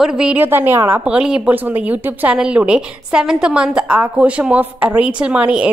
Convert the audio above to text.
ഒരു വീഡിയോ തന്നെയാണ് പേളി ഇപ്പോൾ സ്വന്തം യൂട്യൂബ് ചാനലിലൂടെ 7th month ആഘോഷം ഓഫ് റേച്ചൽ മാണി.